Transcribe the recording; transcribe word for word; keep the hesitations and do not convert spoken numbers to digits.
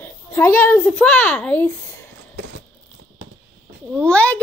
I got a surprise. Lego.